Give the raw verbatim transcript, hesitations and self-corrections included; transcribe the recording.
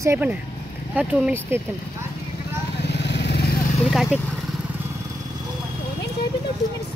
అయిపోయినా two minutes తీస్తాను. ఇది కార్తీక్. టూ మినిట్స్ అయిపోయిందా? Two minutes.